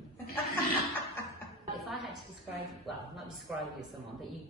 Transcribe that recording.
If I had to describe, well, not describe you as someone, but you